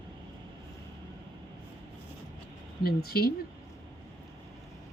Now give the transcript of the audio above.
1 ชิ้น